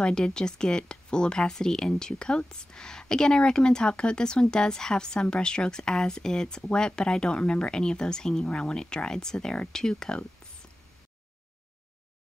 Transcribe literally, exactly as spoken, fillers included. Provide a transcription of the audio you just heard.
I did just get full opacity in two coats. Again, I recommend top coat. This one does have some brush strokes as it's wet, but I don't remember any of those hanging around when it dried, so there are two coats.